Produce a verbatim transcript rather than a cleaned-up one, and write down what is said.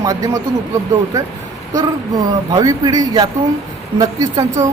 माध्यमातून उपलब्ध होत आहे. तर अ, भावी पिढी यातून नक्कीच त्यांचं.